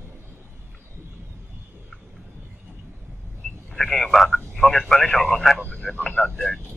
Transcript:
Taking you back from your explanation on time of the generator that.